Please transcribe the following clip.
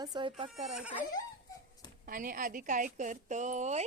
स्वयंपाक करायचा आणि आधी काय करतोय?